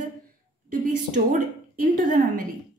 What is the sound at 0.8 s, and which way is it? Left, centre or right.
A woman's voice, right.